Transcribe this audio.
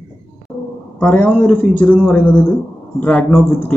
പറയാവുന്ന ഒരു ഫീച്ചർ എന്ന് പറയുന്നത് ഇത് ഡ്രാഗ് നോബ് വിത്ത്.